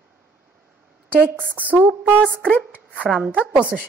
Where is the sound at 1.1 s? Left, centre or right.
Right.